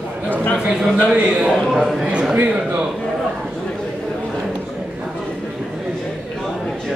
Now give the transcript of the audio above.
Come fai giornaliero, scrivo dopo.